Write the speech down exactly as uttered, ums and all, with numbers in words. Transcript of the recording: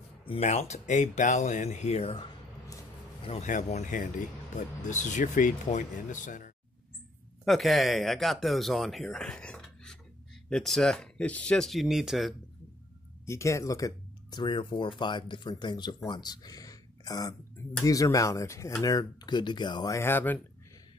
Mount a balun here. I don't have one handy, but this is your feed point in the center. Okay, I got those on here. It's uh, it's just you need to, you can't look at three or four or five different things at once. Uh, these are mounted and they're good to go. I haven't